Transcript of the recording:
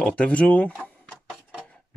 Otevřu.